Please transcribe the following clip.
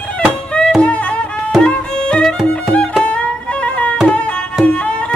(no speech)